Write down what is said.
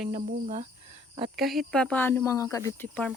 Namunga. At kahit pa paano, mga ka-beauty farm.